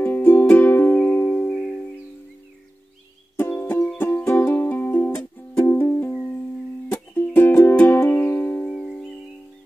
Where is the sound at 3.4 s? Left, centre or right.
Left.